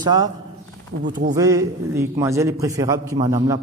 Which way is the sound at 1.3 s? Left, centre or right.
Centre.